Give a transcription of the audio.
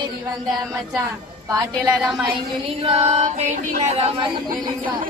வந்த மச்சான் பாட்டில தான் மயங்குனீங்களோ, பெயிண்டிங்ல தான் மயங்குனீங்களோ.